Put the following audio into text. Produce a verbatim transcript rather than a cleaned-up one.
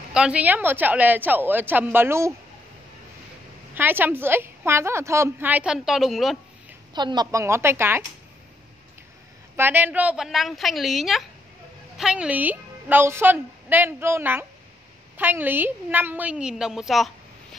Còn duy nhất một chậu là chậu trầm blue hai trăm rưỡi, hoa rất là thơm, hai thân to đùng luôn, thân mập bằng ngón tay cái. Và Dendro vẫn đang thanh lý nhá. Thanh lý đầu xuân Dendro nắng, thanh lý năm mươi nghìn đồng một giò.